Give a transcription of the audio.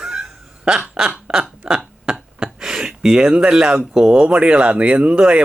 എന്തെല്ലാം കോമഡികളാണ്, എന്തോ.